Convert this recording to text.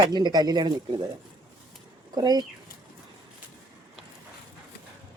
കല്ലുണ്ട്, കല്ലിലാണ് നിൽക്കുന്നത് കുറേ.